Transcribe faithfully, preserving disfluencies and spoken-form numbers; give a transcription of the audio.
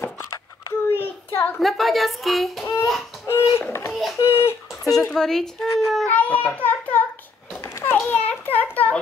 Tu je to. No poď, Osky. Chceš otvoriť? A ja toto. A ja toto.